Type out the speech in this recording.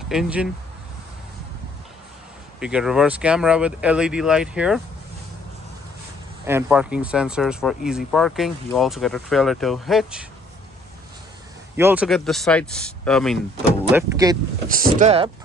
Engine. You get reverse camera with LED light here and parking sensors for easy parking. You also get a trailer tow hitch. You also get the sides, I mean the lift gate step.